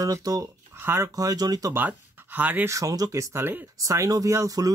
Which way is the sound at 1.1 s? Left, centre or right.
Right.